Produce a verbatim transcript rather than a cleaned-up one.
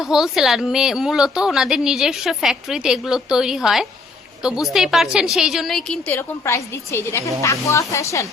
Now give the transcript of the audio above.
Wholesaler মূলত ওনাদের নিজস্ব ফ্যাক্টরিতে এগুলো তৈরি হয়, তো বুঝতেই পারছেন, সেই জন্যই কিন্তু এরকম প্রাইস দিচ্ছে। এই যে দেখেন তাকোয়া ফ্যাশন।